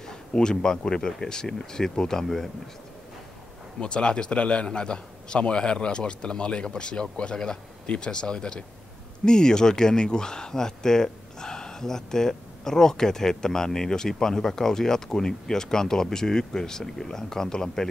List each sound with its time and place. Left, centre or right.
0.0 s speech: centre
3.8 s a man's voice: left